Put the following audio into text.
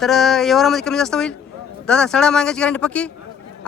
तर व्यवहारामध्ये कमी जास्त होईल. दादा, सडा मागायची गॅरंटी पक्की?